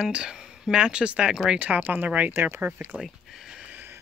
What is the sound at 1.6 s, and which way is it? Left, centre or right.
Speech, right.